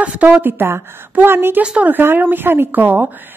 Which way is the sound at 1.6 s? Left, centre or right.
Centre.